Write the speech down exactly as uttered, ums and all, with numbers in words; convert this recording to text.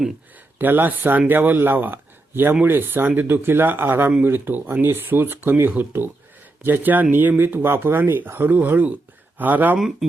त्याला सांध्यावर लावा. यामुळे सांधेदुखीला आराम मिळतो आणि सूज कमी होतो, ज्याच्या नियमित वापराने हळूहळू आराम.